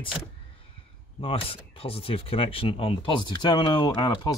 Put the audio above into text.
Nice positive connection on the positive terminal and a positive.